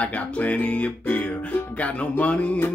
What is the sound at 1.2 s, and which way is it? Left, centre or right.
Music, left.